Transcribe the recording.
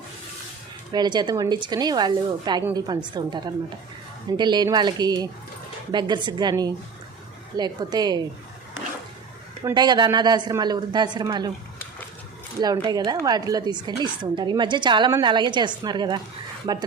వీళ్ళ చేత వండించుకుని వాళ్ళు ప్యాకింగ్లు పంచుతూ ఉంటారు అనమాట. అంటే లేని వాళ్ళకి, బెగ్గర్స్కి కానీ, లేకపోతే ఉంటాయి కదా అనాథాశ్రమాలు, వృద్ధాశ్రమాలు ఇలా ఉంటాయి కదా, వాటిలో తీసుకెళ్ళి ఇస్తూ ఉంటారు. ఈ మధ్య చాలామంది అలాగే చేస్తున్నారు కదా. బర్త్డే.